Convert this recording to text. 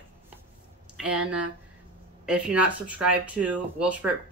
And if you're not subscribed to Wolfspur